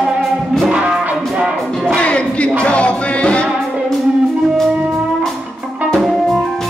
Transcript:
Play it, guitar man.